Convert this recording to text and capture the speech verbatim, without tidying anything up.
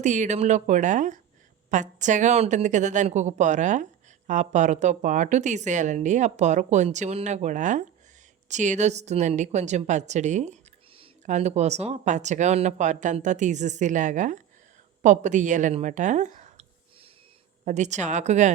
తీయడంలో కూడా పచ్చగా ఉంటుంది కదా, దానికి ఒక పొర, ఆ పొరతో పాటు తీసేయాలండి. ఆ పొర కొంచెం ఉన్నా కూడా చేదొస్తుందండి కొంచెం పచ్చడి. అందుకోసం పచ్చగా ఉన్న పార్ట్ అంతా తీసేసేలాగా పప్పు తీయాలన్నమాట. అది చాకుగా.